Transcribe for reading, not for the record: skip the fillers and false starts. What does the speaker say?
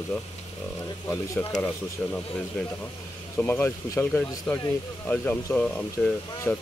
पाली शेतकार असोसिएशना प्रेजिडेंट आहा. सो म्हाका खुशालकाय दिसता की आज आमचे शेत.